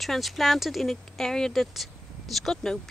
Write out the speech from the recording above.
Transplanted in an area that has got no